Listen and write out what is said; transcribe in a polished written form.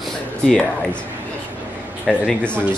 Yeah, I think this is.